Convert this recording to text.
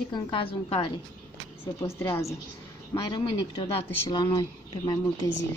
În cazul în care se păstrează. Mai rămâne câteodată și la noi pe mai multe zile.